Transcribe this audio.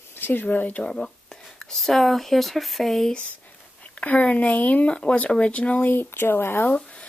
She's really adorable. So here's her face. Her name was originally Joelle.